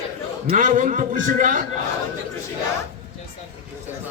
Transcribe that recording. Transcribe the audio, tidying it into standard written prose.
నా వంతు కృషిగా.